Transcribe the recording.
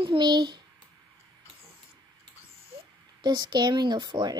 Me the scamming of Fortnite.